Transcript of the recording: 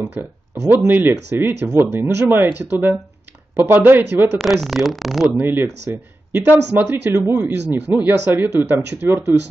Вводные лекции, видите, вводные. Нажимаете туда, попадаете в этот раздел «Вводные лекции». И там смотрите любую из них. Ну, я советую там четвертую.